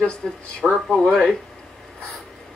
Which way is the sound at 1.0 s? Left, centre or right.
Centre.